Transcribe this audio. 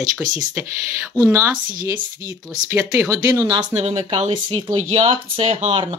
Сісти. У нас є світло. З 5 годин у нас не вимикали світло. Як це гарно!